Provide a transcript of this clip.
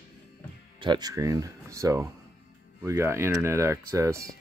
Touchscreen. So we got internet access.